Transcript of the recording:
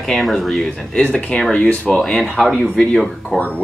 Cameras we're using. Is the camera useful, and how do you video record